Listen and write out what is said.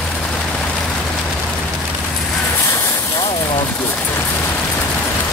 Ja, det var good.